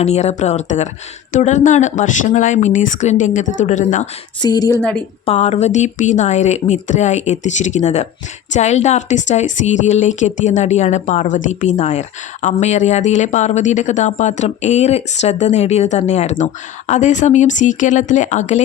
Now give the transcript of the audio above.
അണിയറ പ്രവർത്തകർ. തുടർന്നാണ് വർഷങ്ങളായി മിനി സ്ക്രീൻ രംഗത്ത് തുടരുന്ന സീരിയൽ നടി പാർവതി പി നായരെ മിത്രയായി എത്തിച്ചിരിക്കുന്നത്. ചൈൽഡ് ആർട്ടിസ്റ്റായി സീരിയലിലേക്ക് എത്തിയ നടിയാണ് പാർവതി പി നായർ. അമ്മയറിയാതെയിലെ പാർവതിയുടെ കഥാപാത്രം ഏറെ ശ്രദ്ധ നേടിയത് തന്നെയായിരുന്നു. അതേസമയം സീ കേരളത്തിലെ അകലെ.